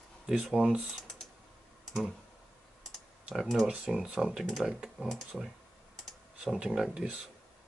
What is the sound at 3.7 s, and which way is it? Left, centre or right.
Speech, centre.